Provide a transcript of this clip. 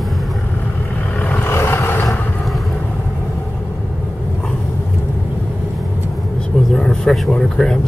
I suppose there are freshwater crabs.